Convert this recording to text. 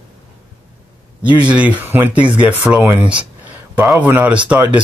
Usually when things get flowing, but I don't know how to start this.